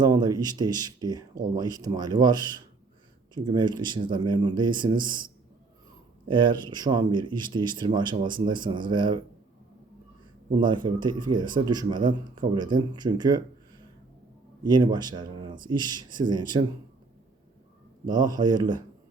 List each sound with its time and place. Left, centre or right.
0.0 s speech: centre
10.6 s speech: centre
14.6 s speech: centre
18.0 s speech: centre